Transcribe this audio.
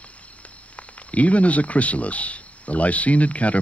Even as a chrysalis, the Lycaenid caterpillar